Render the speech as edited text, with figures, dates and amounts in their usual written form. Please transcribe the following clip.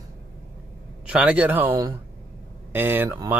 Trying to get home, and my